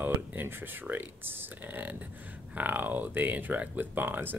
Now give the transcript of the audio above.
Interest rates and how they interact with bonds.